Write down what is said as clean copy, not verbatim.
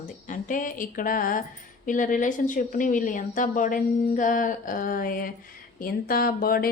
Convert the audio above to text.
అంటే ఇక్కడ వీళ్ళ రిలేషన్షిప్ని వీళ్ళు ఎంత బర్డెన్గా, ఎంత బర్డెన్.